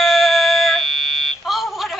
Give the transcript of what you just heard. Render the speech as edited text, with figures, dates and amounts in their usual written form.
Oh, what a